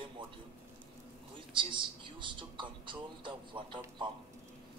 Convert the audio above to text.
Module, which is used to control the water pump.